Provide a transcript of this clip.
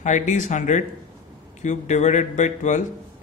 Height is 100 cube divided by 12.